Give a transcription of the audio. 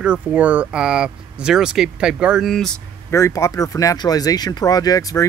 For xeriscape type gardens, very popular for naturalization projects, very